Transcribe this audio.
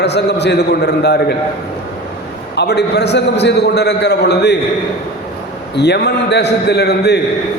பிரசங்கம் செய்து கொண்டிருந்தார்கள். அப்படி பிரசங்கம் செய்து கொண்டிருக்கிற பொழுது யமன் தேசத்திலிருந்து